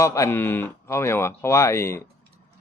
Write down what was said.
อันเพราะหยังวะ เพราะว่าไอ้